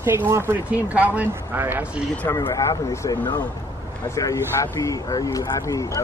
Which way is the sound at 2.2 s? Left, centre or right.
Left.